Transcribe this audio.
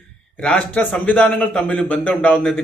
രാഷ്ട്ര സംവിധാനങ്ങൾ തമ്മിൽ ബന്ധമുണ്ടാവുന്നതിന്.